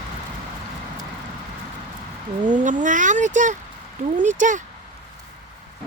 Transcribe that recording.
โอ้ งามๆ เลยจ้ะ ดูนี่จ้ะ